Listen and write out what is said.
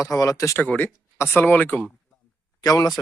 কথা বলার চেষ্টা করি। আসসালামু আলাইকুম, কেমন আছেন?